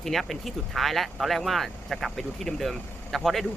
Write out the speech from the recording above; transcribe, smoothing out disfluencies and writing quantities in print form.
ทีเนี้ยเป็นที่สุดท้ายแล้ว ตอนแรกว่าจะกลับไปดูที่เดิมๆ แต่พอได้ดู